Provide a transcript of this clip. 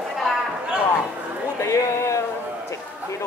哇！苦地啊，直企到。